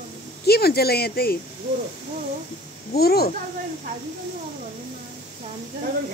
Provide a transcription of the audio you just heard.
के भन्छ यसलाई यहाँ चाहिँ? गोरो।